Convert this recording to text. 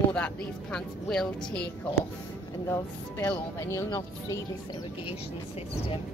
That these plants will take off and they'll spill over and you'll not see this irrigation system.